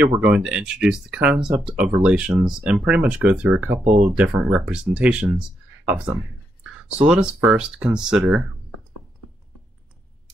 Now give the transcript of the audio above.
We're going to introduce the concept of relations and pretty much go through a couple of different representations of them. So let us first consider